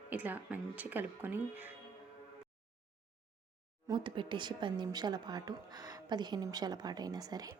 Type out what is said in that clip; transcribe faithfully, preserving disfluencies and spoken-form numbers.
ఇట్లా మంచిగా కలుపుకొని మూత పెట్టేసి పది నిమిషాల పాటు, పదిహేను నిమిషాల పాటు అయినా సరే.